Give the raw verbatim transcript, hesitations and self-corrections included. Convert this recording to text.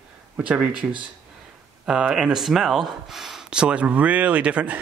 Whichever you choose. Uh, and the smell, so it's really different.